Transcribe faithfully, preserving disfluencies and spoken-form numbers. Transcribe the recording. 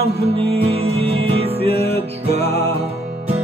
Beneath your drop.